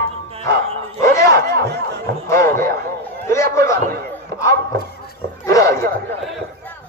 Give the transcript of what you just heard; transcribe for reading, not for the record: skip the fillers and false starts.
हाँ हो गया, हो गया। चलिए अब कोई बात नहीं है, आप इधर आइए।